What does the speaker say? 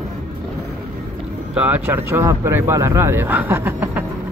Estaba charchosa, pero ahí va la radio.